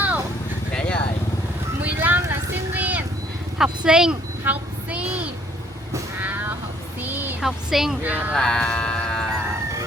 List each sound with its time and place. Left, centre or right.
0.7 s vehicle: centre
1.8 s vehicle: right
3.6 s speech: centre
4.4 s child singing: centre
6.1 s vehicle: right
7.0 s a sound: right
7.4 s speech: centre
8.0 s speech: right
8.3 s music: centre